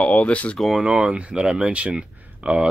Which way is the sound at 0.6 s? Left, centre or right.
Centre.